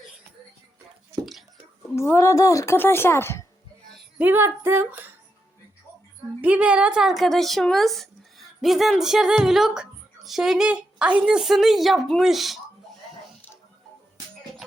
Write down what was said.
Bu arada arkadaşlar, bir baktım bir Berat arkadaşımız bizden dışarıda vlog şeyini aynısını yapmış.